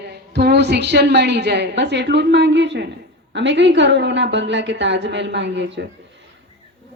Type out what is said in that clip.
થોડું શિક્ષણ મળી જાય, બસ એટલું જ માંગીએ છીએ ને. અમે કઈ કરોડોના બંગલા કે તાજમહેલ માંગીએ છીએ?